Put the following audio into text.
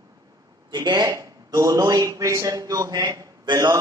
ठीक है, दोनों इक्वेशन जो है।